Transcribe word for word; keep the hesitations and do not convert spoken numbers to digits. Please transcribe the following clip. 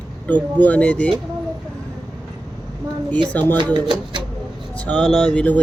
డబ్బు అనేది ఈ సమాజంలో చాలా విలువ.